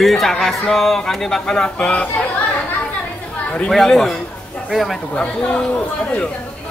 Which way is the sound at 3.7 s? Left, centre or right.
Centre.